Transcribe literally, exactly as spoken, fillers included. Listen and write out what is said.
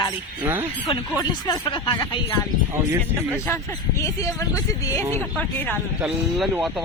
గాలి. ఆ? కొన్ని కోట్లు ఇచ్చిన ఈ గాలి. అవును, ఎంత ప్రశాంత. ఏసీ ఏమనుకొచ్చింది? ఏసీ పనికి రాదు. చల్లని వాతావరణం.